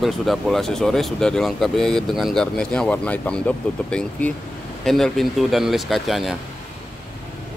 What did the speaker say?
Sudah full aksesoris, sudah dilengkapi dengan garnisnya warna hitam dop, tutup tangki, handle pintu dan list kacanya.